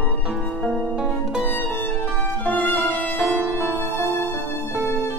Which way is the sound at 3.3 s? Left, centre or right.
Right.